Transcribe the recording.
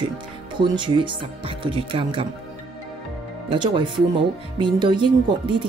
判處18個月監禁。嗱，作為父母，面對英國呢啲